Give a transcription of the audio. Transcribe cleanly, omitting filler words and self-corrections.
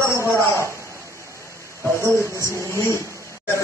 కూడా ప్రజలు తీసుకుని.